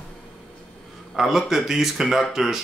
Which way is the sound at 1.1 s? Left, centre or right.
Centre.